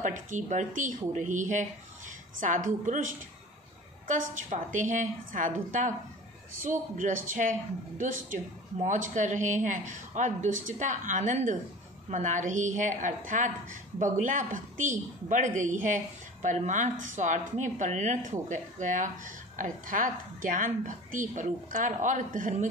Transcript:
कपट की बढ़ती हो रही है। साधु पुरुष कष्ट पाते हैं, साधुता शोकग्रस्त है, दुष्ट मौज कर रहे हैं और दुष्टता आनंद मना रही है, अर्थात बगुला भक्ति बढ़ गई है। परमार्थ स्वार्थ में परिणत हो गया, अर्थात ज्ञान, भक्ति, परोपकार और धर्म।